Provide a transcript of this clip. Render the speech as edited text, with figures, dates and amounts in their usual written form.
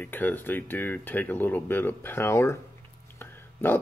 Because they do take a little bit of power. Not